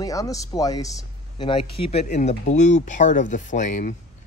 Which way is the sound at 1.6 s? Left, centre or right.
Left.